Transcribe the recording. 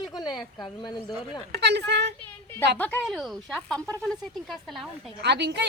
ఉన్నాయి అక్క, అవి మనం దూరంలో. పనస దబ్బకాయలు ఉషా, పంపర పనస అయితే ఇంకాస్త లా ఉంటాయి కదా. అవి ఇంకా.